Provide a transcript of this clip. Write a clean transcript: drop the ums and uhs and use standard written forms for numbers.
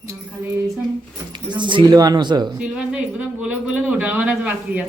ખાલી છે ને બધા સીલવાનો છે. સિલ્વર નહીં, બધા બોલે બોલે તો ઓઢાડવાના જ બાકી.